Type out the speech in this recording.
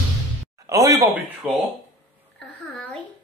Ahoj, babičko. Ahoj.